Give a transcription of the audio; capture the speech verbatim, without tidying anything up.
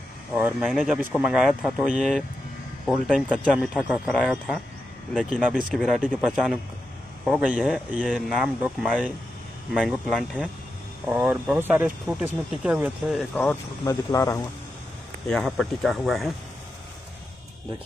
और मैंने जब इसको मंगाया था तो ये ऑल टाइम कच्चा मीठा कह कर आया था, लेकिन अब इसकी वैरायटी की पहचान हो गई है। ये नाम डोक माई मैंगो प्लांट है और बहुत सारे फ्रूट इसमें टिके हुए थे। एक और फ्रूट मैं दिखला रहा हूँ, यहाँ पर टिका हुआ है, देखिए।